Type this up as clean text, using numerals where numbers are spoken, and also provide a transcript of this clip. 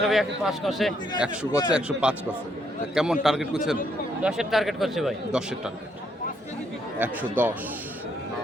105 কষে। 100 কছে, 105 কছে। তা কেমন টার্গেট করছেন? 10-এর টার্গেট করছে ভাই। 10-এর টার্গেট, 110।